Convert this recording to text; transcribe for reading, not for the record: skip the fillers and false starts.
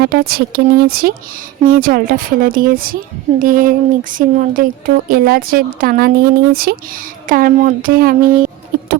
ছেঁকে নিয়েছি, নিয়ে জলটা ফেলে দিয়েছি। দিয়ে মিক্সির মধ্যে একটু এলাচের দানা নিয়ে নিয়েছি, তার মধ্যে আমি একটু।